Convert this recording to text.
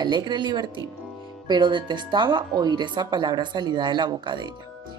Alegre libertino, pero detestaba oír esa palabra salida de la boca de ella.